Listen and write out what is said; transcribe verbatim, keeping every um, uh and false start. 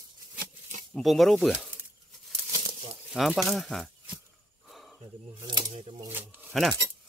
Empung baru apa? Ha, empat ah. Ha. Hana.